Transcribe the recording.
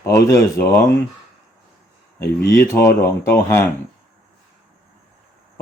เป่าเทื่อสอง ให้หวีท่อดองเต้าฮ้าง